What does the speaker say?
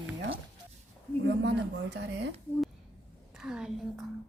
우리 엄마는 뭘 잘해? 다 아는 거.